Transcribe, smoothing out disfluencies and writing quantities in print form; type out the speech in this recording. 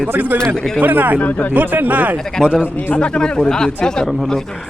এটা হলো বেলুনটা দিয়েছি পরে, মজার জিনিসগুলো পরে দিয়েছি, কারণ হলো।